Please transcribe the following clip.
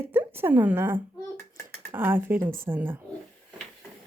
Ettin mi sen ona? Aferin sana.